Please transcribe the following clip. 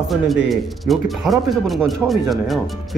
봤었는데 여기 바로 앞에서 보는 건 처음이잖아요.